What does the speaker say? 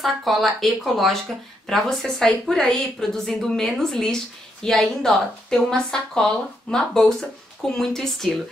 Sacola ecológica para você sair por aí produzindo menos lixo e ainda, ó, ter uma sacola, uma bolsa com muito estilo.